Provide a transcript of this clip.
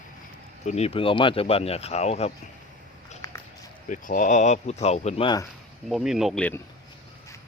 ตัวนี้เพิ่งเอามาจากบ้านหญ้าขาวครับ ไปขอผู้เฒ่าเพิ่นมาบ่มีนกเล่น